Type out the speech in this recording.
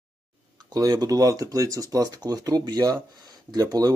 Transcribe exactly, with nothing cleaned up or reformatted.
Коли я будував теплицю з пластикових труб, я для поливу